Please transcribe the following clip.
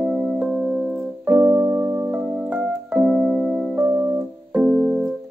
(no speech)